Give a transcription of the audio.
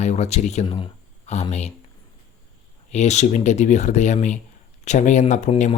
ഉറച്ചിരിക്കുന്നു. ആമേൻ. യേശുവിന്റെ ദിവ്യഹൃദയമേ, ക്ഷമയെന്ന പുണ്യം.